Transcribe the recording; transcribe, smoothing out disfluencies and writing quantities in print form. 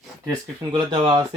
ডেসক্রিপশনগুলো দেওয়া আছে।